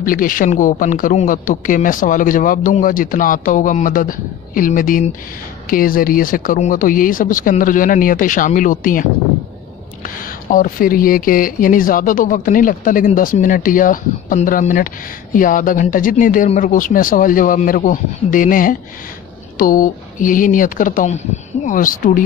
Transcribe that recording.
Application को open करूँगा तो कि मैं सवालों के जवाब दूँगा, जितना आता होगा मदद इल्म दीन के ज़रिए से करूँगा। तो यही सब इसके अंदर जो है ना नियतें शामिल होती हैं। और फिर ये कि यानी ज़्यादा तो वक्त नहीं लगता, लेकिन 10 मिनट या 15 मिनट या आधा घंटा, जितनी देर मेरे को उसमें सवाल जवाब मेरे को देने हैं, तो यही नियत करता हूँ। और स्टूडियो।